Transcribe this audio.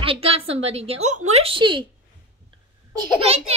I got somebody again. Oh, where is she? Right.